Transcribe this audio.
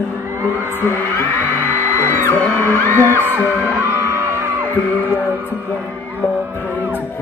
เมื่อเธอได้บอกว่าเธอนั้นรักฉัน พยายามทุกวันมอบให้ทุก